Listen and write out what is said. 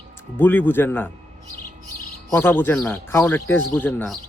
বুলি বুঝেন না, কথা বুঝেন না, খাওয়ানোর টেস্ট বুঝেন না।